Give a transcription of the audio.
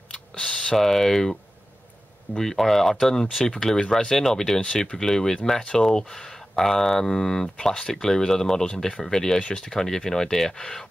So I've done super glue with resin. I'll be doing super glue with metal and plastic glue with other models in different videos, just to kind of give you an idea.